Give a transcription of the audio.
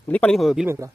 Leak पानी हो bill में पूरा।